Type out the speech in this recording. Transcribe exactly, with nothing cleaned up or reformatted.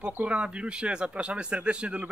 Po koronawirusie zapraszamy serdecznie do Lubelskiego.